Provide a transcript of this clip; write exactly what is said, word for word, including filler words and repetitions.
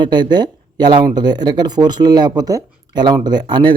అయితే ఎలా ఉంటుంది, రికార్డ్ ఫోర్స్లో లేకపోతే ఎలా ఉంటుంది అనేది.